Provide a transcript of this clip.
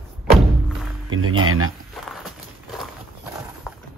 Pintunya enak.